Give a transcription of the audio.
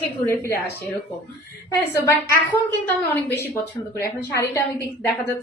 ঘুরে ফিরে আসে এরকম। হ্যাঁ, সো বাট এখন কিন্তু আমি অনেক বেশি পছন্দ করি। এখন শাড়িটা আমি দেখা যাচ্ছে।